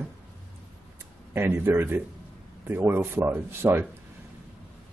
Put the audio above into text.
And you vary the oil flow. So